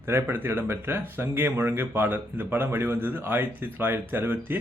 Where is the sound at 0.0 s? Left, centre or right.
Right.